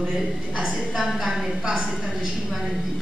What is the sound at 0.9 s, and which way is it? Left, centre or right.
Speech, centre.